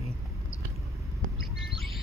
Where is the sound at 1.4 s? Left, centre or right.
Centre.